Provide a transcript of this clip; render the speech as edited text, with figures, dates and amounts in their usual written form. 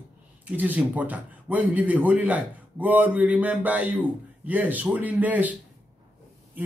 It is important. When you live a holy life, God will remember you. Yes, holiness.